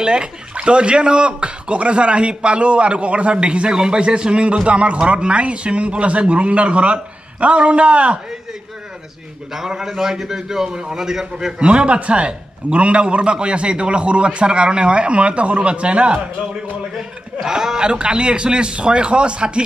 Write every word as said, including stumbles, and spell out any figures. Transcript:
তো যিয়ে নহওক, কোকৰাঝাৰ আহি পালোঁ আৰু কোকৰাঝাৰ দেখিছে, গম পাইছে, চুইমিং পুলটো আমাৰ ঘৰত নাই, চুইমিং পুল আছে গুৰুংদাৰ ঘৰত। অ গুৰুংদা, ডাঙৰ কাৰণে নহয়, কিন্তু এইটো মানে অনাধিকাৰ প্ৰৱেশ। ময়ো বাচ্ছাই। গুৰুংদা ওপৰৰ পৰা কৈ আছে এইটো বোলে সৰু বাচ্ছাৰ কাৰণে হয়, ময়োতো সৰু বাচ্ছাই না। আৰু কালি একচুৱেলি ছয়শ ষাঠি।